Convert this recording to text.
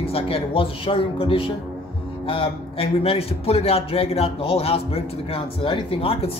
Things like that. It was a showroom condition, and we managed to pull it out, drag it out, and the whole house burnt to the ground. So the only thing I could